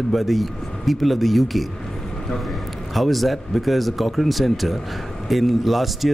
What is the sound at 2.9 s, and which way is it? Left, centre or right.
Speech, centre.